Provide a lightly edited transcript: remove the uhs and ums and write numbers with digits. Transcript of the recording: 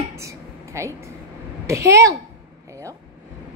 Kite. Pail. Pail.